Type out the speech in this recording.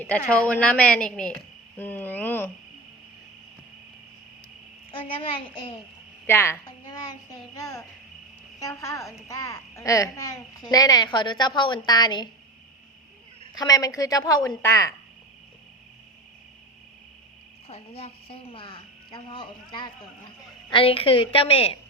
แต่โชว์อุลตร้าแมนอีกนี่ อุลตร้าแมนเอก จ้ะ อุลตร้าแมนซีโร่เจ้าพ่ออุลตร้าอุลตร้าแมนคือ ไหนๆขอดูเจ้าพ่ออุลตร้านี้ทำไมมันคือเจ้าพ่ออุลตร้า ขออนุญาตซื้อมาเจ้าพ่ออุลตร้าตัวนี้ อันนี้คือเจ้าแม่